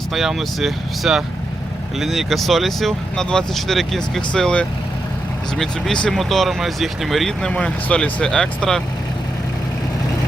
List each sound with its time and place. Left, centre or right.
0.1 s speech: centre
7.4 s speech: centre